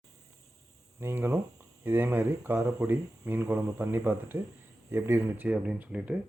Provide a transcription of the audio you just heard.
நீங்களும் இதே மாதிரி காரப்பொடி மீன் குழம்பு பண்ணி பார்த்துட்டு எப்படி இருந்துச்சு அப்படின்னு சொல்லிட்டு.